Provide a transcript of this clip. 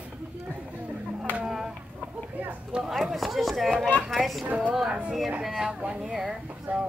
Well, I was just out of high school and he had been out 1 year, so.